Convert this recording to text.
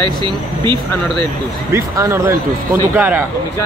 Rising, Beef and Nordeltus. Beef and Nordeltus, con tu cara. Con mi cara.